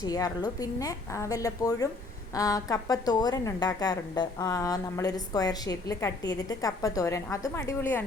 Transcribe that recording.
ചെയ്യാറുള്ളൂ. പിന്നെ വല്ലപ്പോഴും കപ്പ തോരൻ ഉണ്ടാക്കാറുണ്ട്. നമ്മളൊരു സ്ക്വയർ ഷേപ്പിൽ കട്ട് ചെയ്തിട്ട് കപ്പ തോരൻ, അതും അടിപൊളിയാണ്.